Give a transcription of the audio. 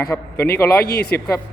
ครับ ตัวนี้ก็120ครับ